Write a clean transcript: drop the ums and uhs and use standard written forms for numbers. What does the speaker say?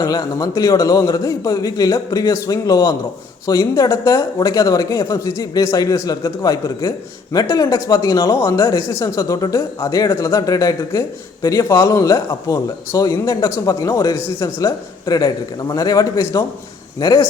அந்த மந்த்லியோட லோங்கிறது இப்போ வீக்லியில் previous swing லோவாக வந்துடும். ஸோ இந்த இடத்த உடைக்காத வரைக்கும் எஃப்எம்சிஜி இப்படியே சைட்வேஸில் இருக்கிறதுக்கு வாய்ப்பு இருக்குது. மெட்டல் இண்டெக்ஸ் பார்த்தீங்கன்னாலும் அந்த ரெசிஸ்டன்ஸை தொட்டுட்டு அதே இடத்துல தான் ட்ரேட் ஆகிட்டு இருக்கு. பெரிய ஃபாலும் இல்லை, அப்பும் இல்லை. ஸோ இந்த இண்டெக்ஸும் பார்த்தீங்கன்னா ஒரு ரெசிஸ்டன்ஸில் ட்ரேட் ஆகிட்டு இருக்கு. நம்ம நிறைய வாட்டி பேசிட்டோம். நிறைய.